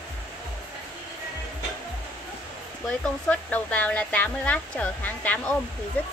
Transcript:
Với công suất đầu vào là 80W, trở kháng 8 ohm thì rất.